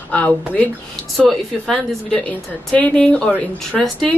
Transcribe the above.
wig. So if you find this video entertaining or interesting,